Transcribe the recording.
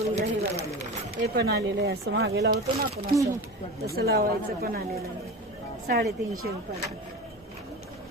हे बघा, हे पण आलेलं आहे. असं मागे लावतो ना आपण असं, तसं लावायचं पण आलेलं आहे. 350 रुपये.